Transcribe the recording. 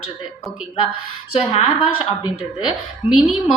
ஓகேங்களா? So hair wash அப்படின்றது minimum.